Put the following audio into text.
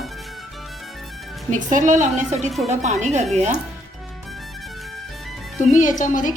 मिक्सरला लावण्यासाठी थोडं पाणी घालूया. तुम्ही याच्यामध्ये